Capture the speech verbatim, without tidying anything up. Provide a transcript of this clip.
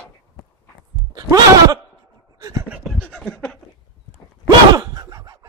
Ah! Ah!